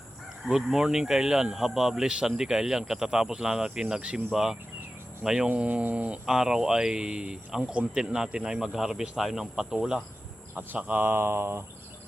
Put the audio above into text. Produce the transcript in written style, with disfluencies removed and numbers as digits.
Good morning, Kailian. Have a blessed Sunday, Kailian. Katatapos lang natin nagsimba. Ngayong araw ay ang content natin ay mag-harvest tayo ng patola at saka.